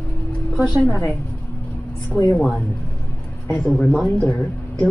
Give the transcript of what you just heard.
Prochain arrêt. Square One. As a reminder,